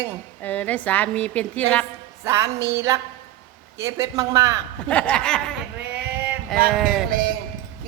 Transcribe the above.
ง เออได้สามีเป็นที่รัก สามีรักเจ๊เพชรมาก แข็งแรง ๆรักแข็งแรง